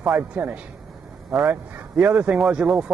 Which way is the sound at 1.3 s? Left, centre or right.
Centre.